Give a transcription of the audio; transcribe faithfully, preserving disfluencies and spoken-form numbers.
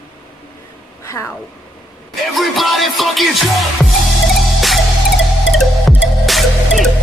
How? Everybody fucking jump!